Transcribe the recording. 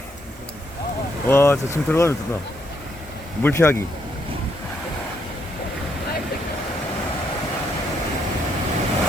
와, 저 지금 들어가면 된다. 물 피하기.